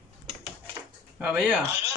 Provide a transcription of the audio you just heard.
हाँ भैया।